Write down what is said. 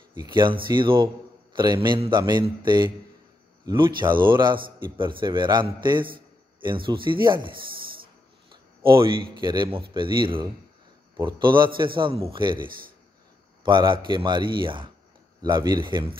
Y que han sido tremendamente luchadoras y perseverantes en sus ideales. Hoy queremos pedir por todas esas mujeres para que María, la Virgen.